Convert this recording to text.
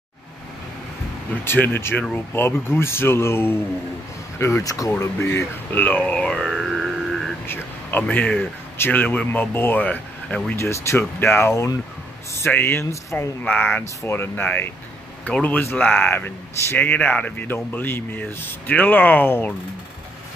Lieutenant General Bobby Gusillo. It's gonna be large. I'm here chilling with my boy, and we just took down Saiyan's phone lines for the night. Go to his live and check it out if you don't believe me. It's still on.